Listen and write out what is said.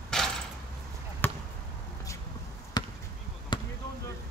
7-14.